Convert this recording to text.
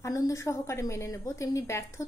আনন্দ সহকারে মেনে নেব, তেমনি ব্যর্থ।